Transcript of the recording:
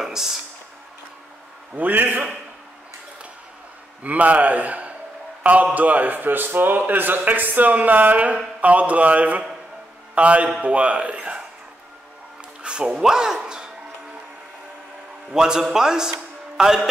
With my hard drive PS4 is an external hard drive I buy. For what? What's the price? I